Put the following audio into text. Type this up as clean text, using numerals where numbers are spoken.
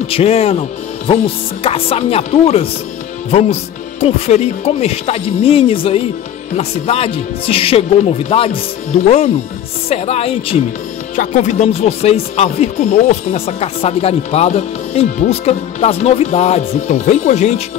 Channel. Vamos caçar miniaturas, vamos conferir como está de minis aí na cidade, se chegou novidades do ano, será, hein, time? Já convidamos vocês a vir conosco nessa caçada e garimpada em busca das novidades. Então vem com a gente.